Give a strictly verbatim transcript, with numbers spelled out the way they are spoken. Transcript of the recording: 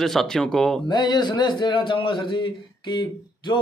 साथियों को? मैं ये संदेश देना चाहूँगा सर जी कि जो।